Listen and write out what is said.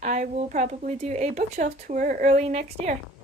I will probably do a bookshelf tour early next year.